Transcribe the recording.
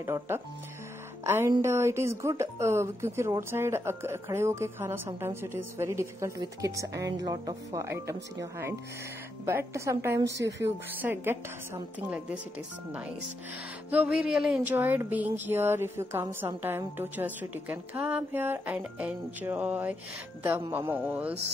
Daughter. And it is good क्योंकि road side खड़े होके खाना sometimes it is very difficult with kids and lot of items in your hand, but sometimes if you get something like this, it is nice. So we really enjoyed being here. If you come sometime to Church Street, you can come here and enjoy the momos.